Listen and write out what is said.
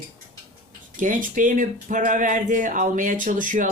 Genç bey mi para verdi, almaya çalışıyor.